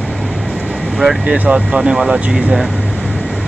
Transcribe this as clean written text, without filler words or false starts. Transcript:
Bread के साथ खाने वाला चीज़ है।